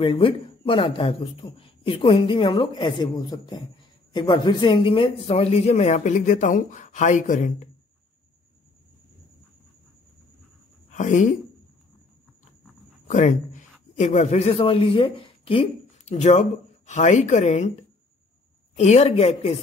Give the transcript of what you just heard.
Weld Beed बनाता है दोस्तों। इसको हिंदी में हम लोग ऐसे बोल सकते हैं। एक बार फिर से हिंदी में समझ लीजिए, मैं यहाँ पे लिख देता हूँ high current, high current. एक बार फिर से समझ लीजिए कि जब high current air gap के